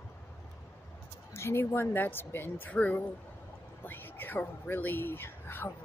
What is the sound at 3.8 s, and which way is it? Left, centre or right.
Speech, left.